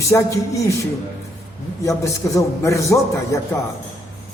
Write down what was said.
Всякі інші, я би сказав, мерзота, яка